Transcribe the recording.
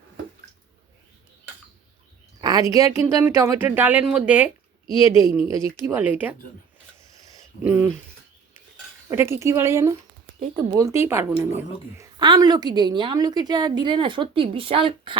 আজকে আর কিন্তু আমি টমেটোর ডালের মধ্যে ইয়ে দেইনি, ওই যে কী বলে ওইটা, ওটা কি কী বলে জানো, এই তো বলতেই পারবো না আমি এখন। আমলকি দেইনি। আমলকিটা দিলে না সত্যি বিশাল।